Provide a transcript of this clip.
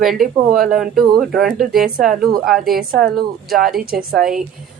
వెళ్లిపోవాలంటూ రెండు దేశాలు ఆదేశాలు జారీ చేశాయి.